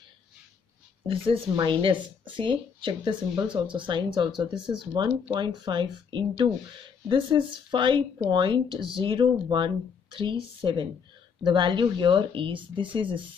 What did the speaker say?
This is minus. See, check the symbols also, signs also. This is 1.5 into, this is 5.0137. The value here is, this is